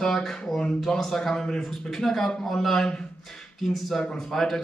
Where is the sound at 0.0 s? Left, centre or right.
Centre.